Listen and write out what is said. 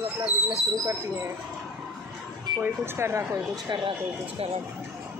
अपना बिजनेस शुरू कर दिए हैं। कोई कुछ कर रहा, कोई कुछ कर रहा, कोई कुछ कर रहा।